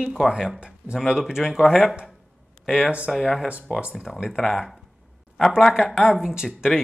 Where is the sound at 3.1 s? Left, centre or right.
Centre.